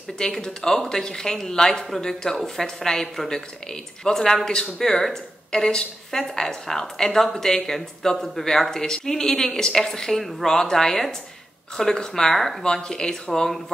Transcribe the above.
Betekent het ook dat je geen light producten of vetvrije producten eet. Wat er namelijk is gebeurd, er is vet uitgehaald. En dat betekent dat het bewerkt is. Clean eating is echter geen raw diet. Gelukkig maar, want je eet gewoon